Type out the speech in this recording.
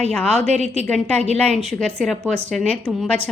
ಯಾವುದೇ ರೀತಿ ಗಂಟಾಗಿಲ್ಲ. And sugar syrup ಅಷ್ಟೇ ತುಂಬ.